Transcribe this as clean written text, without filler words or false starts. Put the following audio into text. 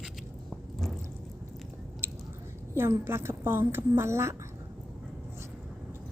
ยำปลากระป๋องกับมะระ